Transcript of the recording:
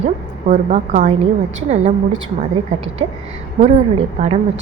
ஒரு ரூபா காயினையும் வச்சு நல்லா முடிச்ச மாதிரி கட்டிட்டு முருகனுடைய படம் வச்சு.